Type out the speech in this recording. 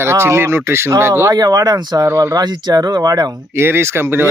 Chilli nutrition bag వాడాం sir, వాళ్ళు రాసిచ్చారు, వాడాము. Aries company.